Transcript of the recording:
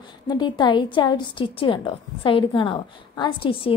എന്നിട്ട് ഈ തയ്ച്ച ആ ഒരു സ്റ്റിച്ച് കണ്ടോ, സൈഡിൽ കാണാവോ, ആ സ്റ്റിച്ചിൽ.